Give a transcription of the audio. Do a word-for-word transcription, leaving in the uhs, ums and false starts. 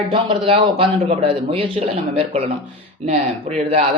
ஆயிட்டோங்கிறதுக்காக உட்காந்துட்டு இருக்கக்கூடாது. முயற்சிகளை நம்ம மேற்கொள்ளணும். என்ன புரியுறதா?